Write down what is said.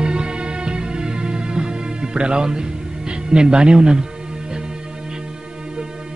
ఇప్పుడు ఎలా ఉంది? నేను బానే ఉన్నాను.